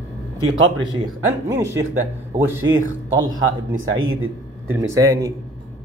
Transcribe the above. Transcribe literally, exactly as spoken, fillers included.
في قبر شيخ. أن مين الشيخ ده؟ هو الشيخ طلحة بن سعيد التلمساني.